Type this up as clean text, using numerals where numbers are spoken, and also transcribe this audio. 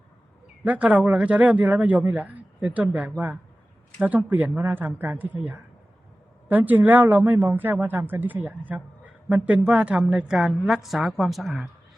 และเราก็จะเริ่มที่รัฐมยมนี่แหละ เป็นต้นแบบว่า เราต้องเปลี่ยนวัฒนธรรมการทิ้งขยะ แต่จริงๆแล้วเราไม่มองแค่วัฒนธรรมการทิ้งขยะนะครับ มันเป็นวัฒนธรรมในการรักษาความสะอาด